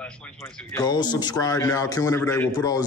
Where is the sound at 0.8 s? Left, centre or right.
Centre.